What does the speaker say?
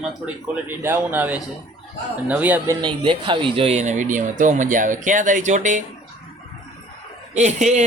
થોડી quality down આવે છે. નવ્યા બેનને દેખાવી જોઈએ એને વિડીયોમાં તો મજા આવે. ક્યાં તારી ચોટી? એ.